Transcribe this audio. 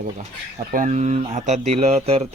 बघा, आपण हातात दिलं तर.